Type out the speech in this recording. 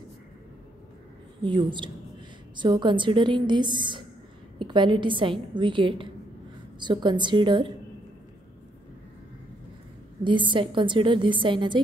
Used. So considering this equality sign, we get, so consider this sign as a.